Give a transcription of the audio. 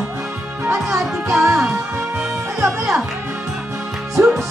빨리 와, 띠까. 빨리 와, 빨리 와.